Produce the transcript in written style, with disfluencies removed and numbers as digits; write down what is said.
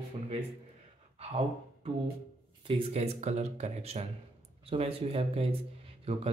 Phone guys, how to fix guys color correction. So guys, you have guys your color.